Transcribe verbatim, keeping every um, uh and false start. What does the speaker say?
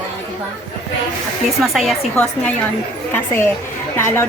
Diba? At least masaya si host ngayon kasi na-allow.